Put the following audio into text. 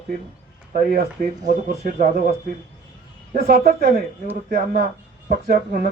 असतील, ताई असतील, मधुकर शेठ जाधव असतील, हे सातत्याने निवृत्ती अण्णा पक्षात.